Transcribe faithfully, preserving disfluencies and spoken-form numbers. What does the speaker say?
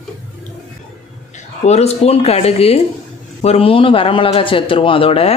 ஒரு ஸ்பூன் கடுகு, ஒரு மூணு வரமிளகா சேர்த்துருவோம். அதோட.